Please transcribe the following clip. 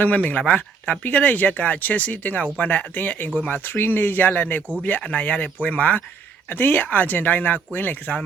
လုံးပဲမင်္ဂလာပါ။ဒါပြီးခဲ့တဲ့ရက်က Chelsea အသင်းကဝပန်တိုင်အသင်းရဲ့အိမ်ကွင်းမှာ3-0ရလဒ်နဲ့ဂိုးပြတ်အနိုင်ရတဲ့ပွဲမှာအသင်းရဲ့အာဂျင်တိုင်းသားကွင်းလယ်ကစား